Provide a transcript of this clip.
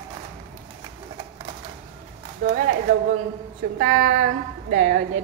Đối với lại dầu vừng, chúng ta để ở nhiệt.